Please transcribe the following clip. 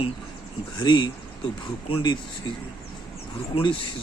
घरी तो भुरकुंडीत.